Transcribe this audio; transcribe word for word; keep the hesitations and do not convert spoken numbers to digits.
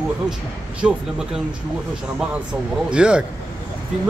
الوحوش. شوف لما كانوش الوحوش راه ما غنصوروش. ياك. فين.